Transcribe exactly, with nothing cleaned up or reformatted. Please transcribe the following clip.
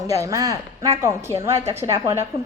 ใหญ่มาก หน้ากล่องเขียนว่าจากชฎาพรและคุณ